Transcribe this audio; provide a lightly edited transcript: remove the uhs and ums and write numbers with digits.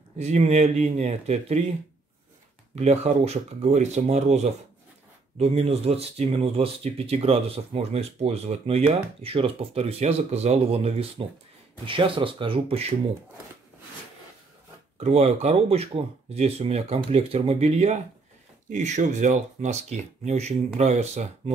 Зимняя линия Т3 для хороших, как говорится, морозов до минус 20, минус 25 градусов можно использовать. Но я, еще раз повторюсь, я заказал его на весну. И сейчас расскажу почему. Открываю коробочку. Здесь у меня комплект термобелья. И еще взял носки. Мне очень нравятся.